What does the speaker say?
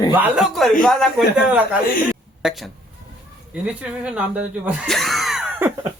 ভালো করে কথা কইতে না খালি। অ্যাকশন। ইনস্টিটিউশনের নাম দাদা।